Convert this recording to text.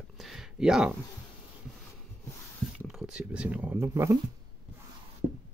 Ja. Und kurz hier ein bisschen Ordnung machen.